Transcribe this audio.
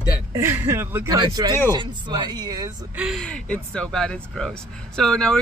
Dead. Look how drenched in sweat he is. It's so bad, it's gross. So now we're